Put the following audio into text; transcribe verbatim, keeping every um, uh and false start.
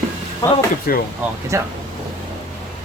하나밖에 없어요. 어, 괜찮아.